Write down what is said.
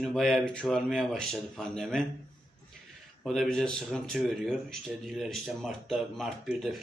Bayağı bir çoğalmaya başladı pandemi. O da bize sıkıntı veriyor. İşte diyorlar işte Mart'ta, Mart 1'de.